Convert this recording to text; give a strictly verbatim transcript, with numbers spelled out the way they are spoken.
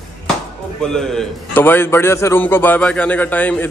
ओ भले। तो भाई बढ़िया से रूम को बाय बाय कहने का टाइम।